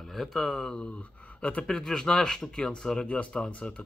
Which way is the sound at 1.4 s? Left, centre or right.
Left.